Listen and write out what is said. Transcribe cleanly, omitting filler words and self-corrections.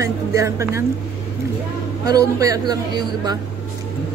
Naintindihan ka niyan? Hindi. Marunong kaya silang yung iba?